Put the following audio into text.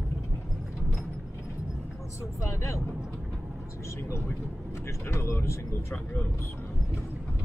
We'll soon find out. It's a single, we've just done a load of single track roads. So.